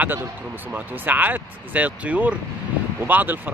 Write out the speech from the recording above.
عدد الكروموسومات. وساعات زي الطيور وبعض.